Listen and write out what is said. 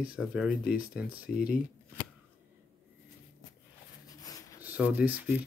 A very distant city. So this